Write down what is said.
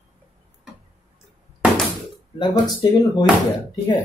लगभग स्टेबल हो ही गया, ठीक है।